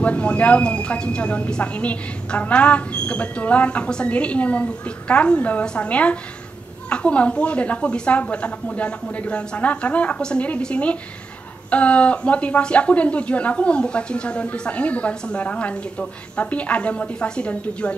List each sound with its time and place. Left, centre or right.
0.0 s speech: centre